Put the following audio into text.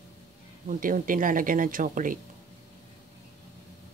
Unti-unti lalagyan ng chocolate.